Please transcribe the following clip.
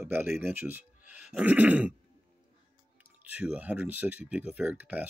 About 8 inches to 160 picofarad capacitor.